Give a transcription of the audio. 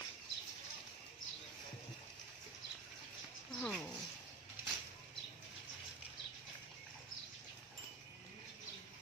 โอ้โห